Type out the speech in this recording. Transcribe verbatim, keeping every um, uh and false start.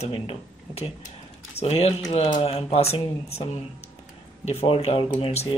The window. Okay, so here uh, I'm passing some default arguments here.